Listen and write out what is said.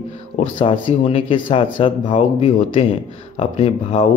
और साहसी होने के साथ साथ भावुक भी होते हैं। अपने भावों।